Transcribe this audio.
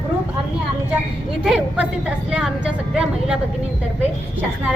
Group आम्ही आमच्या इथे उपस्थित असल्या आमच्या सगळ्या महिला भगिनींतर्फे शासनाला.